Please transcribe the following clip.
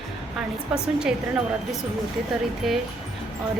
आणि आजपासून चैत्र नवरात्री सुरू होते, तर इथे.